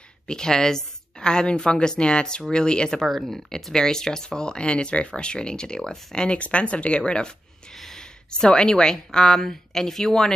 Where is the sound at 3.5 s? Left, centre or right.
Centre.